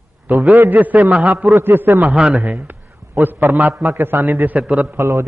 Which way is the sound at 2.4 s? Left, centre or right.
Right.